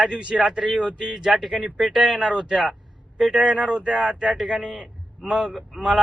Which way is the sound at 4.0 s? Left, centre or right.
Centre.